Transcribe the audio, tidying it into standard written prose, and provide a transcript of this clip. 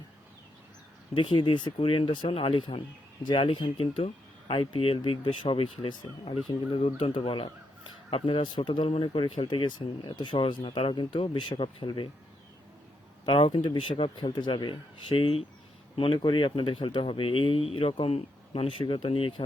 দেখিয়ে দিয়েছে Corey Anderson, Ali Khan, যে আলী খান কিন্তু আইপিএল, বিগ ব্যাশ সবই খেলেছে। আলী খান কিন্তু দুর্দান্ত বলার। আপনারা ছোট দল মনে করে খেলতে গেছেন, এত সহজ না। তারাও কিন্তু বিশ্বকাপ খেলবে, তারাও কিন্তু বিশ্বকাপ খেলতে যাবে, সেই মনে করেই আপনাদের খেলতে হবে। এই রকম মানসিকতা নিয়ে।